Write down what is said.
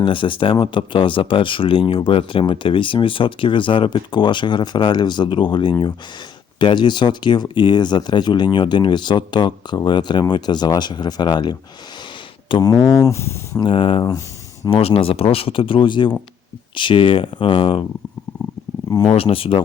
Система, тобто за першу лінію ви отримаєте 8% від заробітку ваших рефералів, за другу лінію 5% і за третю лінію 1% ви отримуєте за ваших рефералів. Тому можна запрошувати друзів, чи можна сюди.